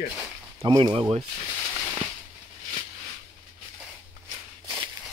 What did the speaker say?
Está muy nuevo ese.